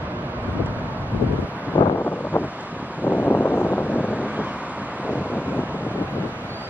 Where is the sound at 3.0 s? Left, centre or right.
Left.